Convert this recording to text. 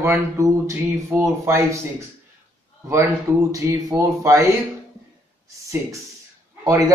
1 2 3 4 5 6, 1 2 3 4 5 6 और इधर।